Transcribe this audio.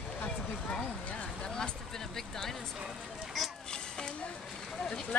That's a big bone, yeah. That must have been a big dinosaur.